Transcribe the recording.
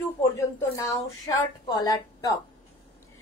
পর্যন্ত নাও, শার্ট কলার টপ।